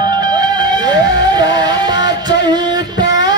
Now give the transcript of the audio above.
ए Rama Chaita.